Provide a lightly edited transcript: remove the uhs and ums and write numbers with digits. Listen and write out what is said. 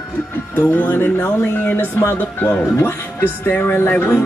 The one and only in this mother. Whoa. What? Just staring like we.